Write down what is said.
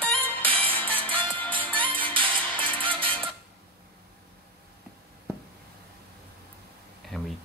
And we